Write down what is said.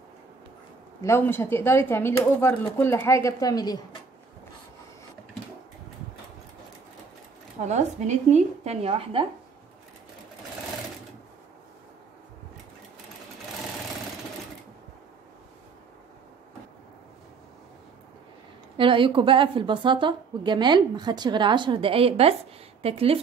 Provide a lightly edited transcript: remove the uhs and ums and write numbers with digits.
لو مش هتقدري تعملي over لكل حاجة بتعمليها. خلاص بنتني تانية واحدة. إيه رأيكم بقى في البساطة والجمال؟ ما خدش غير 10 دقايق بس. تكلفة.